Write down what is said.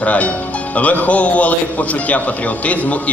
Краю, виховували почуття патріотизму і.